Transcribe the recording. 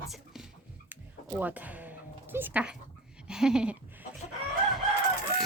От. Кіська.